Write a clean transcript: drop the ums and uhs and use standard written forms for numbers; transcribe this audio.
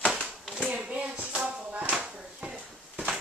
Man, she's awful loud for a kid.